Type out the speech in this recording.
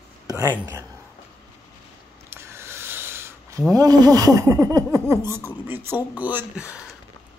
Banging. It's gonna be so good.